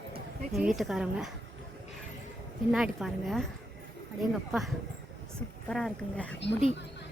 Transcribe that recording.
என் வீட்டுக்காரவங்க பின்னாடி பாருங்கள். அடேங்கப்பா, சூப்பராக இருக்குங்க முடி.